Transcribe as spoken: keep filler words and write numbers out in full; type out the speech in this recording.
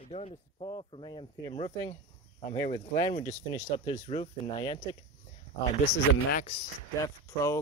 You doing? This is Paul from A M P M Roofing. I'm here with Glenn. We just finished up his roof in Niantic. Uh, this is a MaxDef Pro.